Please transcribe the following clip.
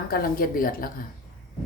ำกำลังจะเดือดแล้วค่ะ